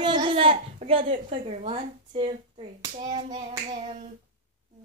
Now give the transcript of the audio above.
We're gonna do that. We're gonna do it quicker. 1, 2, 3. Bam, bam, bam.